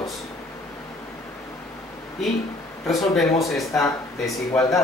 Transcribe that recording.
Y resolvemos esta desigualdad.